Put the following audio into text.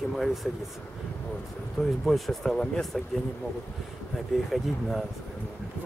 Могли садиться. Вот. То есть больше стало места, где они могут переходить на